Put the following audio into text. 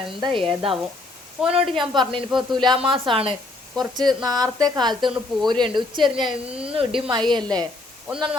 എന്താ ഏതാവും. ഓനോട് ഞാൻ പറഞ്ഞു, ഇപ്പോൾ തുലാമാസാണ്, കുറച്ച് നേരത്തെ കാലത്ത് കൊണ്ട് പോരുന്നുണ്ട്, ഉച്ചരിഞ്ഞാൽ എന്നും ഇടിമഴയല്ലേ, ഒന്നാണ്.